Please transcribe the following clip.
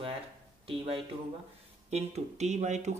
T by 2 होगा, into T by 2।